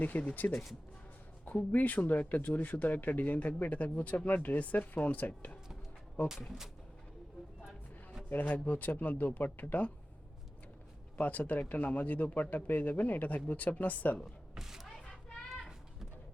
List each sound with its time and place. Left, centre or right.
0.0 s speech: left
1.7 s speech: left
6.2 s speech: centre
8.3 s speech: left
11.2 s speech: left
14.5 s speech: centre